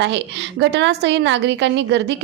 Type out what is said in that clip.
आहे. घटनास्थळी नागरिकांनी गर्दी.